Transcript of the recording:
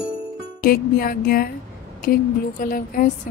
Cake भी आ गया है। Cake blue colour का है।